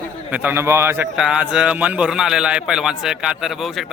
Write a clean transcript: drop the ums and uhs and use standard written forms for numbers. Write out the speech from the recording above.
मित्रांनो, बघा शकता, आज मन भरून आलेलं आहे पैलवानचं. का तर बघू शकता.